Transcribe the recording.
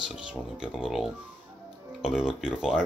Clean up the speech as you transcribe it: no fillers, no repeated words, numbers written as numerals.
I just want to get a little, oh, they look beautiful.